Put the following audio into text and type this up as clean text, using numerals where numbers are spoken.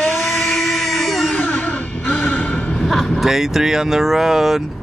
Day 3 on the road.